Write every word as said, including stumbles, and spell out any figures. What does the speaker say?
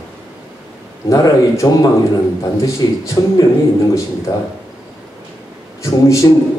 나라의 존망에는 반드시 천명이 있는 것입니다. 충신.